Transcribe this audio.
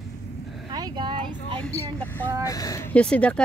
Hi guys, I'm here in the park. You see the